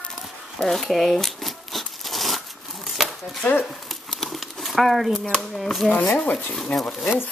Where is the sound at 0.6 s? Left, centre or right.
Centre.